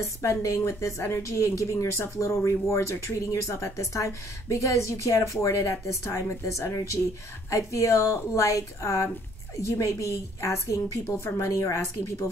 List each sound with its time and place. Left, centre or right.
0.0 s a woman's voice: left